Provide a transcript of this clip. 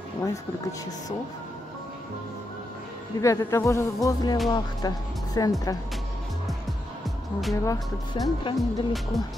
Ой, сколько часов. Ребят, это возле Лахта центра. Возле Лахта центра недалеко.